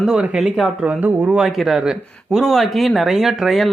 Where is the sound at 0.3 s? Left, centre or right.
Centre.